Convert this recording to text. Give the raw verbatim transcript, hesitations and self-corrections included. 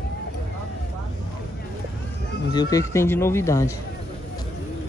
Vamos ver o que que tem de novidade.